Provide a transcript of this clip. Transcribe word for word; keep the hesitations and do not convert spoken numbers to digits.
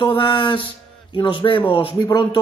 Todas y nos vemos muy pronto.